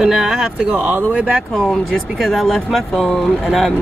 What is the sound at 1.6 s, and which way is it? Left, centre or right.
Speech, centre.